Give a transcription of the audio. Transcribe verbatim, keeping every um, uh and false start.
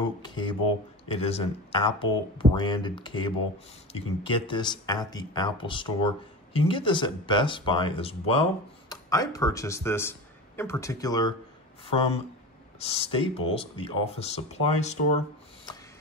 Cable. It is an Apple branded cable. You can get this at the Apple Store. You can get this at Best Buy as well. I purchased this in particular from Staples, the office supply store.